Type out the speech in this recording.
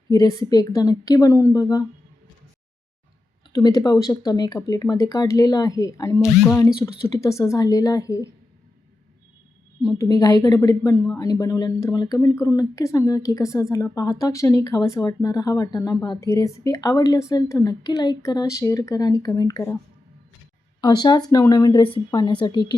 ही recipe एकदा नक्की बनवून बघा. तुम्ही ते पाहू शकता, मी एका प्लेटमध्ये काढलेलं आहे आणि मोकळं आणि सुटसुटीत असं झालेलं आहे. मग तुम्ही घाई गडबडीत बनवा आणि बनवल्यानंतर मला कमेंट करून नक्की सांगा की कसा झाला. पाहता क्षणी खावासा वाटणारा हा वाटाणा भात. ही रेसिपी आवडली असेल तर नक्की लाईक करा, शेअर करा आणि कमेंट करा. अशाच नवनवीन रेसिपी पाहण्यासाठी.